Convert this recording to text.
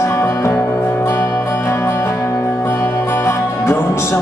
Non.